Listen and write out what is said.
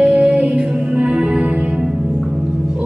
Tegen mij.